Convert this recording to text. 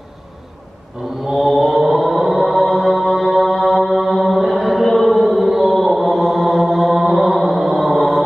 الله أكبر.